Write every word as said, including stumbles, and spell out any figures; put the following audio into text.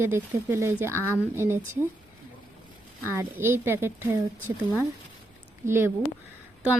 দেখতে পেলে যে আম এনেছে, আর এই প্যাকেটটা হচ্ছে তোমার লেবু। তো।